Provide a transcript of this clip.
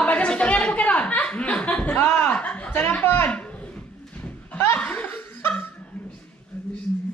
Basta istorya na mo karon. Ah, sana pod.